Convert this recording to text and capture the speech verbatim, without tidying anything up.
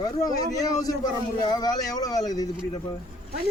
வருவாங்க. இது ஏன் அவசரப்படுற முருகா? வேலை எவ்வளோ வேலை இருக்குது இது பிடிக்கிறப்ப.